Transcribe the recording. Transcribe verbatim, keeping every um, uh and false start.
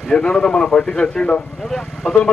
ఎన్నడన్నా మన పట్టికి వచ్చిండా అసలు?